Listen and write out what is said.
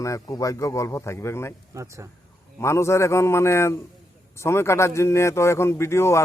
মানে কুবাক্য গল্প থাকবে নাই। আচ্ছা। মানুষের এখন মানে সময় কাটার জন্য তো এখন ভিডিও।